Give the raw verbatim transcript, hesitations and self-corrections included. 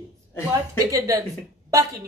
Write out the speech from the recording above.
What? A K Dance back in.